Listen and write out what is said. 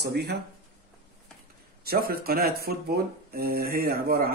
بيها. شفرة قناة فوتبول هي عبارة.